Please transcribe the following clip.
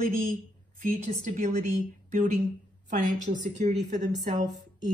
Future stability, building financial security for themselves.